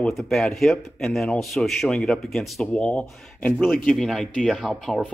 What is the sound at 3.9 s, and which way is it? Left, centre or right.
Speech, centre.